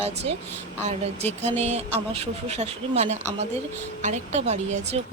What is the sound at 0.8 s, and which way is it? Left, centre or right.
Speech, right.